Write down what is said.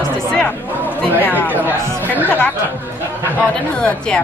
Dessert. Det er vores femte ret, og den hedder.